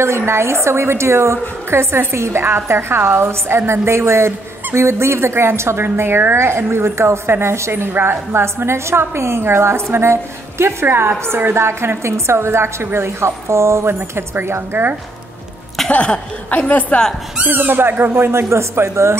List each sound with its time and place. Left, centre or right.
0.3 s a woman's voice: right
7.7 s a woman's voice: right
15.9 s speech: left
17.4 s speech: right
18.5 s a woman's voice: right